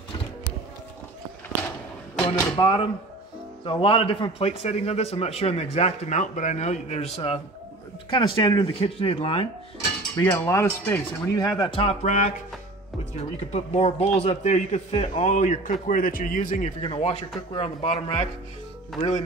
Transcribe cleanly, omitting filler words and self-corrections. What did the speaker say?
Going to the bottom. So a lot of different plate settings on this. I'm not sure on the exact amount, but I know there's kind of standard in the KitchenAid line. But you got a lot of space. And when you have that top rack with your, you can put more bowls up there. You could fit all your cookware that you're using if you're gonna wash your cookware on the bottom rack. Really